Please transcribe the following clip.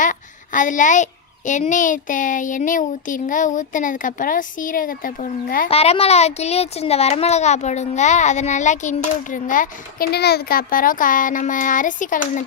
அதில் எண்ணெயை ஊற்றிடுங்க. ஊற்றுனதுக்கப்புறம் சீரகத்தை போடுங்க. வரமிளகா கிள்ளி வச்சுருந்த வரமிளகா போடுங்க. அதை நல்லா கிண்டி விட்ருங்க. கிண்டினதுக்கப்புறம் நம்ம அரிசி கழுவுன.